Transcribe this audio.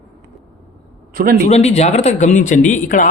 చూడండి, జాగ్రత్తగా గమనించండి. ఇక్కడ.